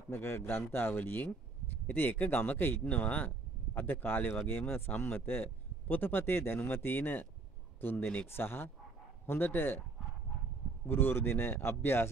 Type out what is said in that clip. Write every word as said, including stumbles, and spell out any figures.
ග්‍රන්ථාවලියෙන්. ඉතින් එක ගමක ඉන්නවා අද කාලේ වගේම සම්මත පොතපතේ දැනුම තියෙන තුන්දෙනෙක් සහ හොඳට ගුරුවරු දෙන අභ්‍යාස.